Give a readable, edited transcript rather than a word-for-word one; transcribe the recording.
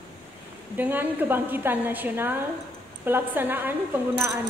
Dengan kebangkitan nasional, pelaksanaan penggunaan